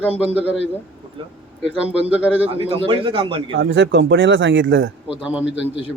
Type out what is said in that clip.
काम बंद करायचं? कुठलं? हे काम बंद करायचं संबंध काय? आम्ही कंपनीचं काम बंद केलं. आम्ही साहेब कंपनीला सांगितलं. हो, थांबा, मी त्यांच्याशी.